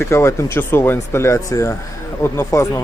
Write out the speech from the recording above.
Цікава тимчасова інсталяція однофазного.